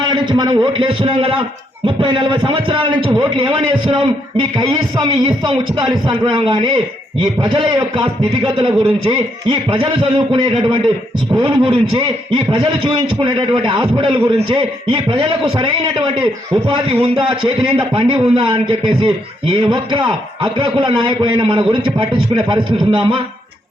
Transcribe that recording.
నుంచి మనం ఓట్లు వేస్తున్నాం కదా, 30-40 సంవత్సరాల నుంచి ఓట్లు ఏమని వేస్తున్నాం? మీకు అయ్యి ఇస్తాం, ఇవి ఇస్తాం, ఉచితాలు ఇస్తాం అంటున్నాం. కానీ ఈ ప్రజల యొక్క స్థితిగతుల గురించి, ఈ ప్రజలు చదువుకునేటటువంటి స్కూల్ గురించి, ఈ ప్రజలు చూయించుకునేటటువంటి హాస్పిటల్ గురించి, ఈ ప్రజలకు సరైనటువంటి ఉపాధి ఉందా, చేతి నిండా పండి ఉందా అని చెప్పేసి ఏ ఒక్క అగ్రకుల నాయకుడైనా మన గురించి పట్టించుకునే పరిస్థితి ఉందామా?